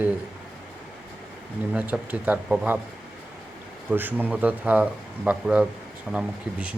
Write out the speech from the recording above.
নিম্নচাপটি তার প্রভাব পশ্চিমবঙ্গ তথা বাঁকুড়া, সোনামুখী,